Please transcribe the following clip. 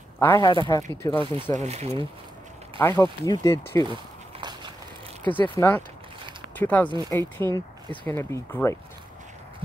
I had a happy 2017. I hope you did too. Because if not, 2018 is going to be great.